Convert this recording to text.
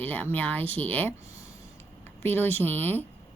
လည်းအများကြီးရှိတယ်ပြီးလို့ရှိရင်။